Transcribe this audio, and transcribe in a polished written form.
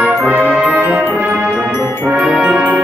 (no speech)